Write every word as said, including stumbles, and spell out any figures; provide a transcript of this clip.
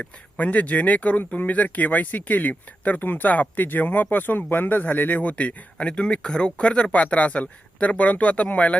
म्हणजे जेणेकरून तुम्ही जर के वाय सी केली तर तुमचा हप्ते जेव्हापासून बंद झालेले होते आणि तुम्ही खरोखर जर पात्र असाल तर, परंतु आता महिला.